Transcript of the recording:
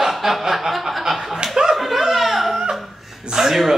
Zero.